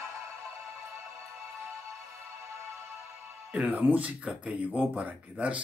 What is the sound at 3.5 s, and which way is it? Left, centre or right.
Speech, right.